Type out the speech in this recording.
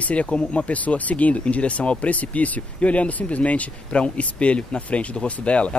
Seria como uma pessoa seguindo em direção ao precipício e olhando simplesmente para um espelho na frente do rosto dela.